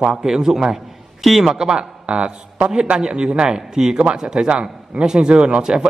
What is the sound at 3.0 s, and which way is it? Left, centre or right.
Speech, right.